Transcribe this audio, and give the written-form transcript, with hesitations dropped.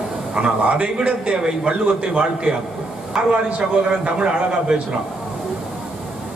ஆனால் அதை விட தேவை வள்ளுவத்தை வாழ்க்கையாக்கும். மார்வாரி சகோதரன் தமிழ் அழகா பேசுறான்.